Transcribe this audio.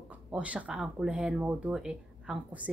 Oo shaqa aan ku lahayn mowduuci aan.